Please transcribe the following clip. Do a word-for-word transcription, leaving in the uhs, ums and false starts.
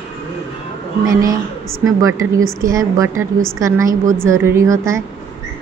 मैंने इसमें butter use किया है। बटर यूज़ करना ही बहुत ज़रूरी होता है।